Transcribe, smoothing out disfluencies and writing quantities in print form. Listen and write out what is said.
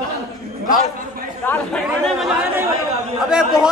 अबे बहुत।